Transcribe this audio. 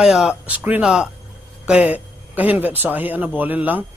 A screen a kahin vetsah hi ana bol in lang.